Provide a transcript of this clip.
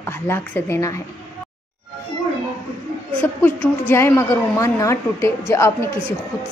अखलाक से देना है। सब कुछ टूट जाए मगर वो मान ना टूटे जो आपने किसी खुद।